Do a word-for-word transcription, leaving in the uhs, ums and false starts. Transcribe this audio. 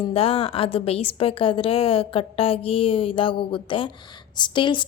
ಅದು ಬೇಯಿಸ್ಬೇಕಾದ್ರೆ ಕಟ್ಟಾಗಿ ಇದಾಗೋಗುತ್ತೆ. ಸ್ಟೀಲ್.